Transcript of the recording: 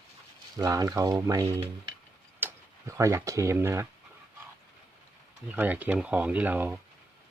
ร้านเขาไม่ค่อยอยากเคลมนะฮะ ไม่ค่อยอยากเคลมของที่เรา